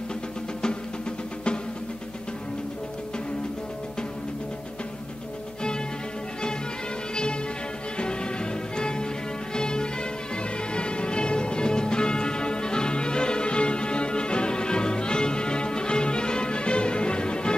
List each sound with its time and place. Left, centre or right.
8.0 s music: left